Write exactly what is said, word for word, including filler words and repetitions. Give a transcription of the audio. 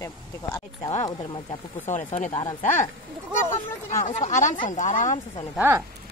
देखो अच्छा, हाँ उधर मत जा, पुप्पू सो रहे, सोने दो आराम से। हाँ हाँ उसको आराम से सोने दो, आराम से सोने दो। हाँ।